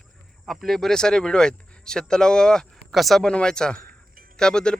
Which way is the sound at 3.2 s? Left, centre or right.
Centre.